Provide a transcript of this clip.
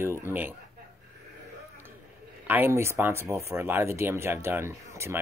Me. I am responsible for a lot of the damage I've done to my